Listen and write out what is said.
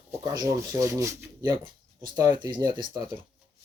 Покажу вам сьогодні, як поставити і зняти статор.